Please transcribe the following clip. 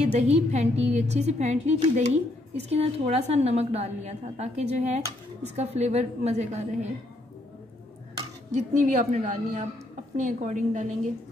ये दही फेंटी हुई, अच्छी सी फेंट ली थी दही, इसके अंदर थोड़ा सा नमक डाल लिया था ताकि जो है इसका फ्लेवर मज़े का रहे। जितनी भी आपने डालनी है आप अपने अकॉर्डिंग डालेंगे।